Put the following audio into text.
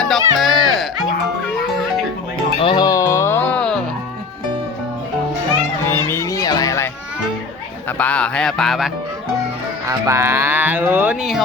ด็อกเตอร์ โอ้โห มีอะไรอะไร อาปาเหรอให้อาปาไป อาปาโอ้นี่เขา